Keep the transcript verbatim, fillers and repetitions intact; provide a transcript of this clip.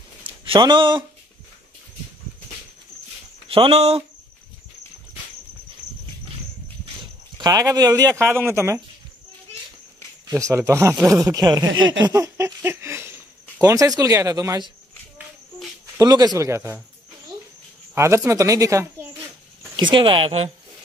सोनू सोनू खाएगा तो जल्दी या खा दूंगे तुम्हें। ये साले तो हाथ पर तो क्या रहे। कौन सा स्कूल गया था तुम आज? टुल्लू के स्कूल गया था? आदर्श में तो नहीं दिखा। किसके साथ आया था?